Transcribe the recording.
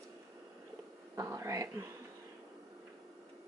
All right.